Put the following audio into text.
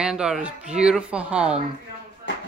Granddaughter's beautiful home.